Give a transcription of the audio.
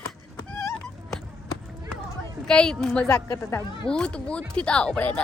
કઈ મજાક કરતા હતા. ભૂત ભૂત થી તો આપણે.